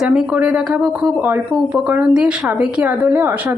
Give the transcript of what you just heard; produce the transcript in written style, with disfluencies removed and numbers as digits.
আমি করে দেখাবো খুব অল্প উপকরণ দিয়ে সাবেকি আদলে অসাধারণ।